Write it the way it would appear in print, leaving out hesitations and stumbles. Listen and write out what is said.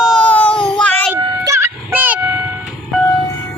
My God.